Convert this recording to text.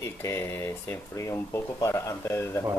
Y que se enfríe un poco para antes de desmoldar.